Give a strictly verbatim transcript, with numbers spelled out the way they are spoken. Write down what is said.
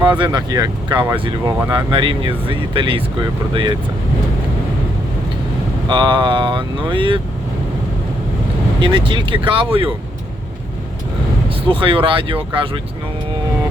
Магазинах є кава зі Львова, на, на рівні з італійською продається. А, ну і, і не тільки кавою. Слухаю радіо, кажуть, ну.